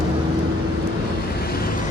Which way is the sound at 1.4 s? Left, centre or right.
Left.